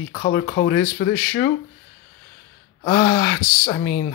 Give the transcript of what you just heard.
The color code is for this shoe. I mean,